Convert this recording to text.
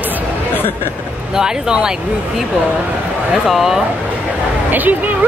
No, I just don't like rude people. That's all. And she's being rude.